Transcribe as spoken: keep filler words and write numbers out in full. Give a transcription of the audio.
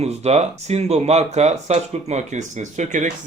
Sinbo marka saç kurutma makinesini sökerek.